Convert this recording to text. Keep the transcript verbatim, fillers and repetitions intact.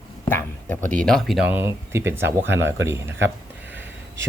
ตามแต่พอดีเนาะพี่น้องที่เป็นสาวกฮานอยก็ดีนะครับ